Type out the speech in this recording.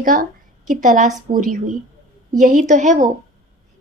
की तलाश पूरी हुई। यही तो है वो।